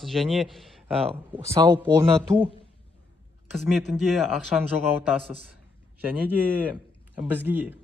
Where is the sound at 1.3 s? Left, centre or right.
Centre.